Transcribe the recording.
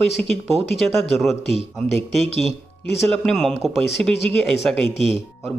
पैसे की बहुत ही ज्यादा जरूरत थी। हम देखते हैं कि लीजल अपने मॉम को पैसे भेजेगी ऐसा कहती है और।